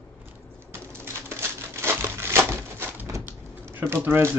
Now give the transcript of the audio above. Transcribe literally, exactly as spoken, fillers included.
Triple Threads.